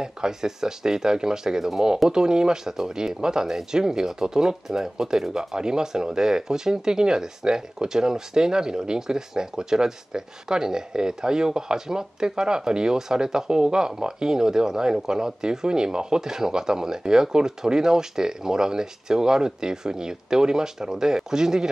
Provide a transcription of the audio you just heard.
解説させていただきましたけども、冒頭に言いました通り、まだね準備が整ってないホテルがありますので、個人的にはですね、こちらのステイナビのリンクですね、こちらですね、しっかりね対応が始まってから利用された方がいいのではないのかなっていうふうに、ホテルの方もね予約を取り直してもらうね必要があるっていうふうに言っておりましたので、個人的には。